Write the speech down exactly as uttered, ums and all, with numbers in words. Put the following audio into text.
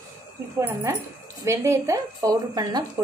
இப்போ நம்ம வெந்தயத்தை பவுட்ரு பண்ண.